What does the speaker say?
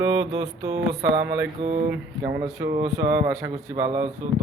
Hello দোস্ত, সালাম আলাইকুম। কেমন আছো সব? আশা করছি ভালো আছো।